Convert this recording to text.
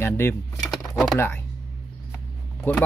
Ngàn đêm góp lại. Cuộn.